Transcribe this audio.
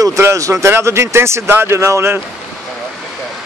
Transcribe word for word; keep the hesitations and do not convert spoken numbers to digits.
O trânsito, não tem nada de intensidade não, né?